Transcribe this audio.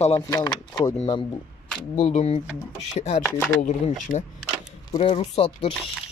Falan filan koydum ben bu bulduğum her şeyi doldurdum içine. Buraya ruhsattır.